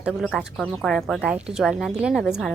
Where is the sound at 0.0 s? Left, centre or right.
Centre.